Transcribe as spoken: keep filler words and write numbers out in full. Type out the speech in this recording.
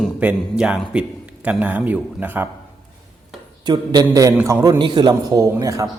เป็นยางปิดกันน้ำอยู่นะครับ จุดเด่นๆของรุ่นนี้คือลำโพงเนี่ยครับ